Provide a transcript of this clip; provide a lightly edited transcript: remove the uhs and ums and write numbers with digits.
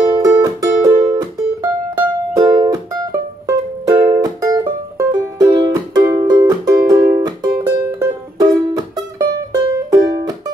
(no speech)